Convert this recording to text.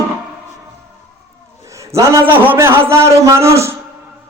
জানাজা হবে হাজারো মানুষ।